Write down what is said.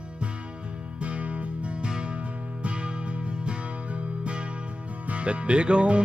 That big old